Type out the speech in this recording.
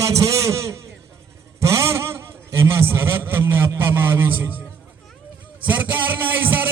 છે, પણ એમાં શરત તમને આપવામાં આવી છે. સરકારના ઈશારે.